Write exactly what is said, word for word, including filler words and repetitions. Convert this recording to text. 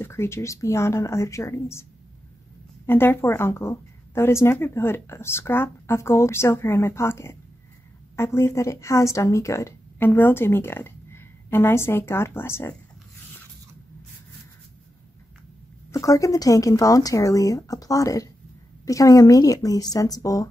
Of creatures beyond on other journeys. And therefore, uncle, though it has never put a scrap of gold or silver in my pocket, I believe that it has done me good, and will do me good, and I say God bless it. The clerk in the tank involuntarily applauded, becoming immediately sensible.